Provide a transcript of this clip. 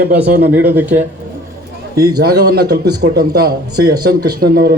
ವಿದ್ಯಾಭ್ಯಾಸವನ್ನು ನೀಡೋದಕ್ಕೆ ಈ ಜಾಗವನ್ನು ಕಲ್ಪಿಸಿಕೊಟ್ಟಂಥ ಶ್ರೀ ಎಸ್.ಎನ್. ಕೃಷ್ಣನ್ ಅವರು.